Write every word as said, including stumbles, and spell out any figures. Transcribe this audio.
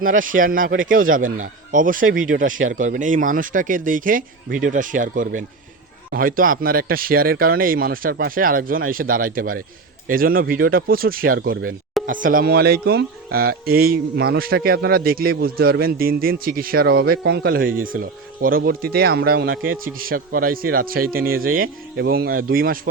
আপনারা শেয়ার না করে কেউ যাবেন না, অবশ্যই ভিডিওটা শেয়ার করবেন। এই মানুষটাকে দেখে ভিডিওটা শেয়ার করবেন। হয়তো আপনার একটা শেয়ারের কারণে এই মানুষটার পাশে আরেকজন এসে দাঁড়াইতে পারে, এজন্য ভিডিওটা প্রচুর শেয়ার করবেন। আসসালামু আলাইকুম। আহ, এই মানুষটাকে আপনারা দেখলেই বুঝতে পারবেন দিন দিন চিকিৎসার অভাবে কঙ্কাল হয়ে গিয়েছিল। পরবর্তীতে আমরা ওনাকে চিকিৎসা করাইছি রাজশাহীতে নিয়ে যেয়ে এবং আহ, দুই মাস।